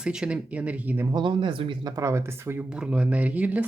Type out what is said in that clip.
Насиченим і енергійним. Головне зуміти направити свою бурну енергію для